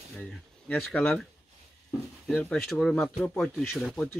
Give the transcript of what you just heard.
এই ash colour, এটার প্রাইসটা পড়বে মাত্র 3500 টাকা।